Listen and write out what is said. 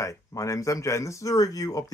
Hey, my name's MJ and this is a review of